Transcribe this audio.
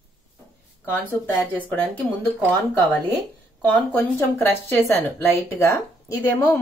Corn soup తయారు చేసుకోవడానికి ముందు కార్న్ కావాలి. కార్న్ కొంచెం క్రష్ చేశాను లైట్ గా. ఇదేమో